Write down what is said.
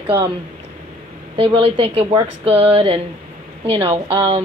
They really think it works good, and you know,